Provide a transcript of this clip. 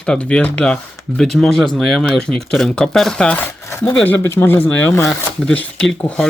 Wjeżdża być może znajoma już niektórym koperta. Mówię, że być może znajoma, gdyż w kilku